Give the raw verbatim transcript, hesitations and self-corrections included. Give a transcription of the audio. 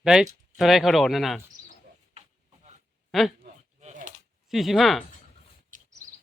ได้เท่าไรเขาโดนนั่นน่ะ ฮะ สี่สิบห้า.